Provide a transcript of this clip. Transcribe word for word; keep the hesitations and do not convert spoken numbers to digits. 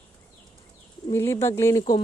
Mealybug లేని కొమ్మ.